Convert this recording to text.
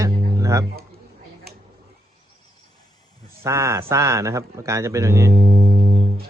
นะครับ ซ่าซ่านะครับอาการจะเป็นแบบนี้